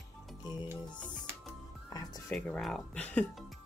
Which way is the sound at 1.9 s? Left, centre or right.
Centre.